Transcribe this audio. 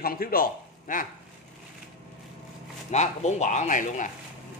Không thiếu đồ nha. Đó, có bốn vỏ này luôn nè.